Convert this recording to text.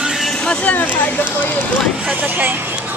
Most of them are probably before you were born, so it's okay.